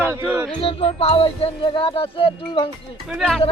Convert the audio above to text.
এই যে তোর পাও এইখান জায়গাটা আছে, তুই ভাঙছিস।